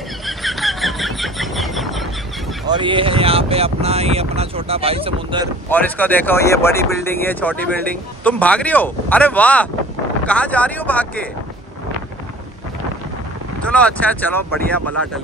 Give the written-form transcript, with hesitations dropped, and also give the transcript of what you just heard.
और ये है यहाँ पे अपना ही अपना छोटा भाई समुंदर। और इसको देखो, ये बड़ी बिल्डिंग, ये छोटी बिल्डिंग। तुम भाग रही हो? अरे वाह, कहाँ जा रही हो भाग के? चलो अच्छा है, चलो बढ़िया, भला टल।